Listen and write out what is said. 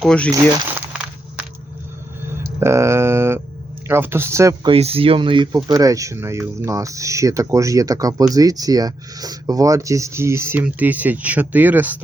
Також є автосцепка із зйомною поперечиною в нас. Ще також є така позиція. Вартість її 7400.